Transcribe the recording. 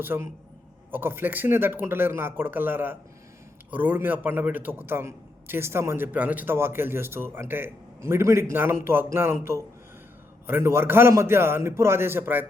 కోసం ఒక ఫ్లెక్సీని తట్టుకుంటలేరు నా కొడకల్లారా, రోడ్డు మీద పండబెట్టి తొక్కుతాం చేస్తామని చెప్పి అనుచిత వాక్యాలు చేస్తూ, అంటే మిడిమిడి జ్ఞానంతో అజ్ఞానంతో రెండు వర్గాల మధ్య నిప్పు రాజేసే ప్రయత్నం.